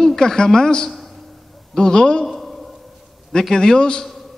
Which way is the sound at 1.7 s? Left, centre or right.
Centre.